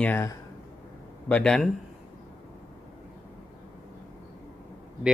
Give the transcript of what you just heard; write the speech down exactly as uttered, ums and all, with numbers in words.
Badan.